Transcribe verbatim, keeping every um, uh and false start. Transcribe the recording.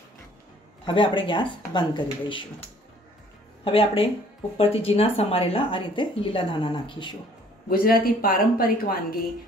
હવે આપણે ગેસ બંધ કરી દઈશું. હવે આપણે ઉપરથી ઝીણા સમારેલા આ રીતે લીલા ધાણા નાખીશું. ગુજરાતી પારંપરિક વાનગી.